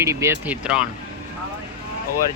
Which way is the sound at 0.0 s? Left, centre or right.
Centre.